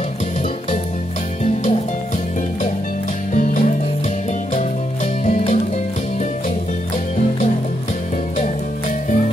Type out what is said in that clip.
1, 2, 3, 4, 5, 6, 7, 8.